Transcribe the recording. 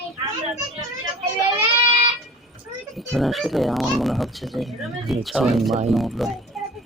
এখানে আসলে আমার মনে হচ্ছে যে ছাউনি মাই।